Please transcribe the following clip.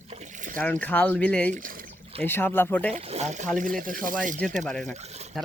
কারণ খাল বিলেই এই শাপলা ফোটে, আর খাল বিলে তো সবাই যেতে পারে না।